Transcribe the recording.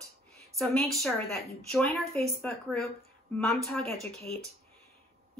So make sure that you join our Facebook group, MomTok Educate.